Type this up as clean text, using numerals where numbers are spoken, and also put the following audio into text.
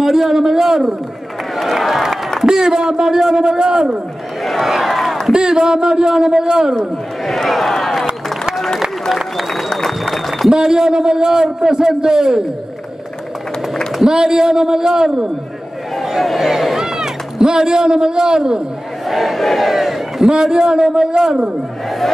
Mariano Melgar. ¡Viva Mariano Melgar! ¡Viva Mariano Melgar! Mariano Melgar presente. Mariano Melgar. Mariano Melgar. Mariano Melgar.